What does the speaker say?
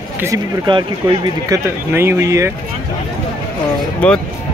किसी भी प्रकार की कोई भी दिक्कत नहीं हुई है और बहुत।